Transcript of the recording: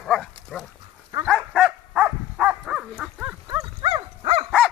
(no speech)